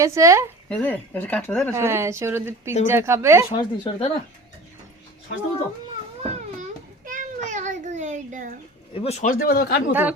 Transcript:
এসে। এই যে, এটা কাটবো, তাই না? হ্যাঁ, সৌরদীপ পিৎজা খাবে। সস দিই, সস, তাই না? সস দেবো তো? এবার সস দেবো, তারপর কাটবো তো।